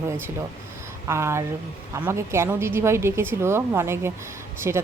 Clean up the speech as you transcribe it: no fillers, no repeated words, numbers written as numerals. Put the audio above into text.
হয়েছিল। আর আমাকে কেন দিদিভাই ডেকেছিল মানে সেটা।